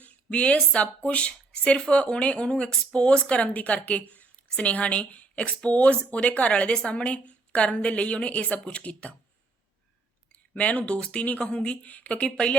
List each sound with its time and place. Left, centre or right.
0.0 s speech: left
10.3 s speech: left